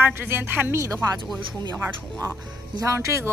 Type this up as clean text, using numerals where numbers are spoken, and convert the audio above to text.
之间太密的话，就会出棉花虫啊。你像这个。